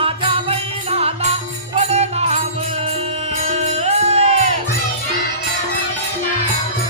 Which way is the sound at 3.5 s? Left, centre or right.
Centre.